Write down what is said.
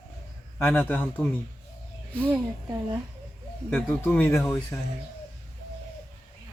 আয়না তো এখন তুমি। নিয়ে একটা না। তো তুমি দেখো হইছে নাকি।